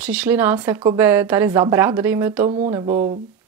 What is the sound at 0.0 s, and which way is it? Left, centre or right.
Speech, centre.